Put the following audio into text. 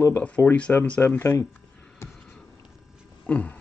47-17.